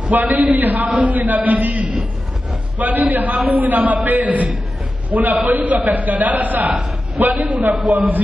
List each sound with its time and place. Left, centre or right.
0.0 s a man's voice: right